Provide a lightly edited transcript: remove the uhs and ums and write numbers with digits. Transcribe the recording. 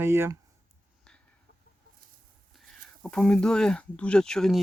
Є. А помідори дуже чорні.